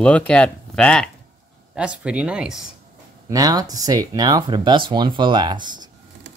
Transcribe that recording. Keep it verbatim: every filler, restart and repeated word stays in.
Look at that. That's pretty nice. Now to say, now for the best one for last.